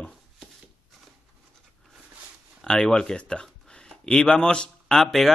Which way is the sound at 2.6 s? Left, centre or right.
Centre.